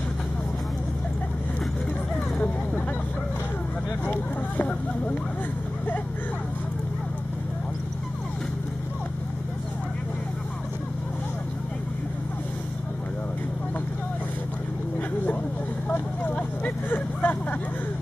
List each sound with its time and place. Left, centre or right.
4.0 s a sound: left
16.3 s vehicle: left
16.9 s vehicle: left